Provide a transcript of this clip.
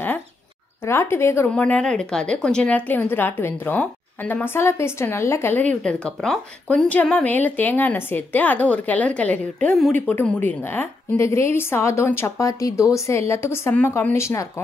Rot வேக ரொம்ப நேரம் எடுக்காது, கொஞ்ச நேரத்துலேயே வந்து ராட்டு வெந்துடும். அந்த மசாலா பேஸ்ட்டை நல்லா கிளறி விட்டதுக்கப்புறம் கொஞ்சமாக மேலே தேங்காய் எண்ணெய் சேர்த்து அதை ஒரு கிளறு கிளறி விட்டு மூடி போட்டு மூடிடுங்க. இந்த கிரேவி சாதம், சப்பாத்தி, தோசை எல்லாத்துக்கும் செம்ம காம்பினேஷனாக இருக்கும்.